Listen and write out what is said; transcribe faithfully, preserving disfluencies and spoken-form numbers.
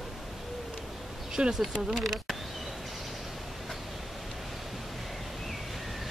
Schön, dass jetzt der Sommer wieder.